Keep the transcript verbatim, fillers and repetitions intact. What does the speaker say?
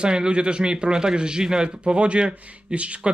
Czasami ludzie też mieli problem taki, że jeździli nawet po wodzie i.